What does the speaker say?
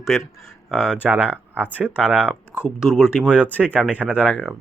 যারা আছে তারা খুব দুর্বল টিম হয়ে যাচ্ছে, কারণ এখানে যারা